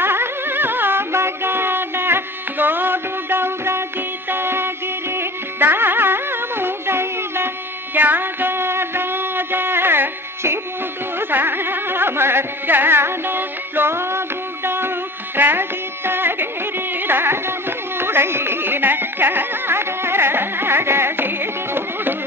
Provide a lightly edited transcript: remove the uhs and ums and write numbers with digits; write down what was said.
సామగాన లోలుడౌ Rajitagiri దాముడైన Tyagaraja Shivudu సామగాన లోలుడౌ Rajitagiri దాముడైన Tyagaraja Shivudu.